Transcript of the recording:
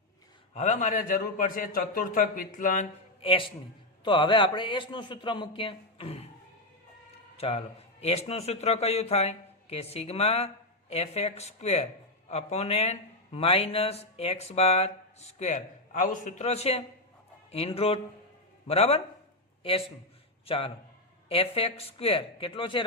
હવે મારે જરૂર પડશે ચતુર્થક વિચલન એસની. તો હવે આપણે એસનું સૂત્ર મૂકીએ. ચાલો, એસનું સૂત્ર કયું થાય કે sigma F x square upon n minus x bar square. આવું સૂત્ર છે ઇન રૂટ, બરાબર, એસનું. ચાલો, F x square કેટલો છે?